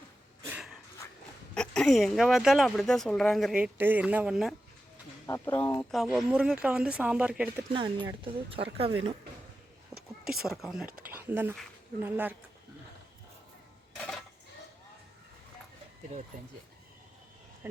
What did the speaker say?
எங்கே பார்த்தாலும் அப்படி தான் சொல்கிறாங்க ரேட்டு. என்ன பண்ண. அப்புறம் முருங்கைக்காய் வந்து சாம்பாருக்கு எடுத்துட்டு நான் இனி அடுத்தது சொரக்காய் வேணும். ஒரு குட்டி சொரக்காய் ஒன்று எடுத்துக்கலாம். இந்தாண்ணா, இது நல்லாயிருக்கு. 25.